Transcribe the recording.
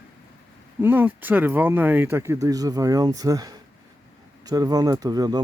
No, czerwone i takie dojrzewające. Czerwone to wiadomo.